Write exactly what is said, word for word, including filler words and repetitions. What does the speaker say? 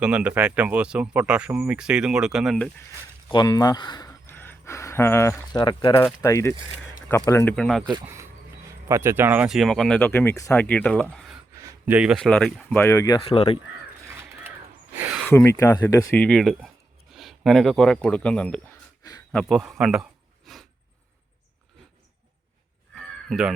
കൊടുക്കുന്നുണ്ട്. ഫാക്ടംഫോസും പൊട്ടാഷും മിക്സ് ചെയ്തും കൊടുക്കുന്നുണ്ട്. കൊന്ന, ശർക്കര, തൈര്, കപ്പലണ്ടി പിണ്ണാക്ക്, പച്ചച്ചാണകം, ശീമക്കൊന്ന ഇതൊക്കെ മിക്സ് ആക്കിയിട്ടുള്ള ജൈവ slurry, biogas slurry, humic acid, seaweed അങ്ങനെയൊക്കെ കുറേ കൊടുക്കുന്നുണ്ട്. അപ്പോൾ കണ്ടോ, ഇതാണ്.